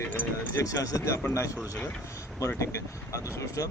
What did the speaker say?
Rejection असेल ते आपण नाही सोडू शकत. बरं, ठीक आहे. आणि दुसरी गोष्ट.